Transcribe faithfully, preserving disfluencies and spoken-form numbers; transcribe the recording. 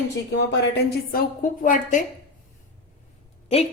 किंवा पराठ्यांची चव खूप वाढते. एक.